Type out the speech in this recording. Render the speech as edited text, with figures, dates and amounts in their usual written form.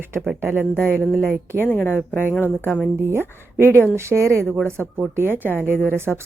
ഇഷ്ടപ്പെട്ടാൽ എന്തായാലും ഒന്ന് ലൈക്ക് ചെയ്യുക, നിങ്ങളുടെ അഭിപ്രായങ്ങളൊന്ന് കമൻറ്റ് ചെയ്യുക, വീഡിയോ ഒന്ന് ഷെയർ ചെയ്ത് കൂടെ സപ്പോർട്ട് ചെയ്യുക. ചാനൽ ഇതുവരെ